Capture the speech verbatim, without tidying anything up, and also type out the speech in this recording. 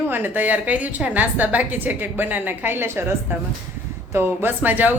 અને તૈયાર કર્યું છે. નાસ્તા બાકી છે, કંઈક બનાના ખાઈ લેશે રસ્તામાં. તો બસમાં જવું.